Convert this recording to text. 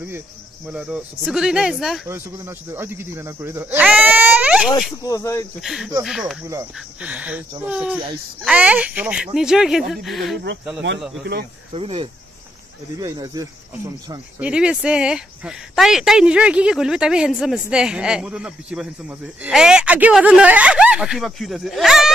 Moi la to suku tu nai ase na? Oi, suku tu na chutu. Ai, dikhi dikhi na kore to. Suku ase. Etu ase to, moi la. Hoi, chalo, sexy eyes. Chalo, nijor ke. Apni bi bro. Chalo, chalo, ekilo, sabi ne. Yate bi ahina ase, Asam Chang. Yate bi ase he. Tai nijor ki ki koile bi tai bi handsome ase de. Nai, nai, moi to na piche ba handsome ase. Age ba to nohoi. Age ba cute ase.